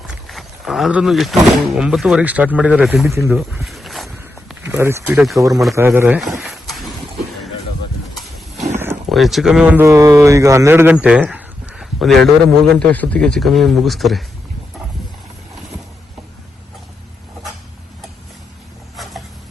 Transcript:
ಆದ್ರೂ ಎಷ್ಟು 9:30ಗೆ ಸ್ಟಾರ್ಟ್ ಮಾಡಿದ್ದಾರೆ ತಿಂಡಿ ತಿಂದು. ಭಾರಿ ಸ್ಪೀಡಾಗಿ ಕವರ್ ಮಾಡ್ತಾ ಇದ್ದಾರೆ. ಹೆಚ್ಚು ಕಮ್ಮಿ ಒಂದು ಈಗ 12 ಗಂಟೆ, ಒಂದು 2:30 3 ಗಂಟೆ ಅಷ್ಟೊತ್ತಿಗೆ ಹೆಚ್ಚು ಕಮ್ಮಿ ಮುಗಿಸ್ತಾರೆ.